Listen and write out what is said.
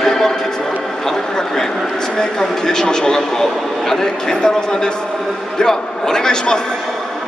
レイボールキッズは田中学園立命館慶祥小学校、屋根健太郎さんです。ではお願いします。